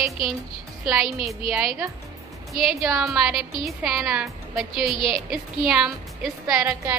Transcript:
1 inch सिलाई में भी आएगा। ये जो हमारे पीस है ना बच्चों, ये इसकी हम इस तरह कर।